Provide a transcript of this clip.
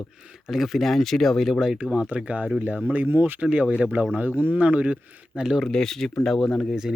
അല്ലെങ്കിൽ financially available ആയിട്ട് മാത്രം കാര്യമില്ല. നമ്മൾ ഇമോഷണലി അവൈലബിൾ ആവണം. അതൊന്നാണ് ഒരു നല്ലൊരു റിലേഷൻഷിപ്പ് ഉണ്ടാവുക എന്നാണ് ഗൈസ്.